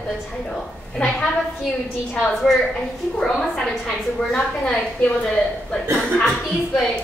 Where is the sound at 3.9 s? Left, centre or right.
Centre.